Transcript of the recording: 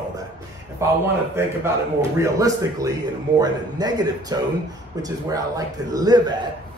All that. If I want to think about it more realistically and more in a negative tone, which is where I like to live at,